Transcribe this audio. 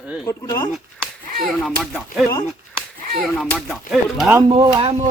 కొట్టుకుంటావా? నా మడ్డ, నా మడ్డ. వామ్మో వామ్మో.